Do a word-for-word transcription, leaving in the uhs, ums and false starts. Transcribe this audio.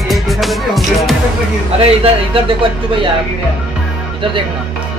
अरे इधर इधर देखो अच्छू भैया, इधर देखना।